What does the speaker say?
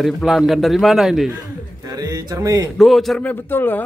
Dari pelanggan dari mana ini? Dari Cerme. Duh, Cerme betul lah.